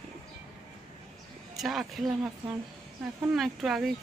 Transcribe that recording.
চা খেলাম এখন, এখন না একটু আগেই।